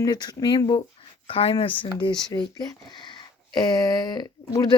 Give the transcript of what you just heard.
Tutmayayım, bu kaymasın diye sürekli. Burada.